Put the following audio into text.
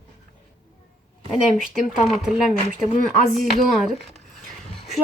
Ne demiştim tam hatırlamıyorum. İşte bunun Azizliğini aradık.